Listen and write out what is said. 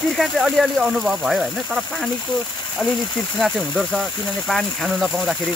तिर्खा चाहिँ अलिअलि अनुभव भयो होइन, तर पानीको अलिअलि तृष्णा चाहिँ हुँदो रहेछ, किनभने पानी खानु नपाउँदाखेरि।